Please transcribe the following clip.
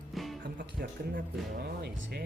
한 바퀴가 끝났고요. 이제.